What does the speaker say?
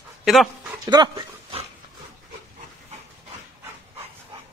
इधर इधर।